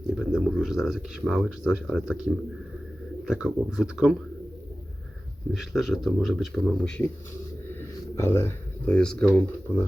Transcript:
Nie będę mówił, że zaraz jakiś mały czy coś, ale taką obwódką myślę, że to może być po mamusi, ale to jest gołąb po